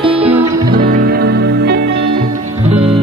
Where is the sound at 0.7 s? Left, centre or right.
Right.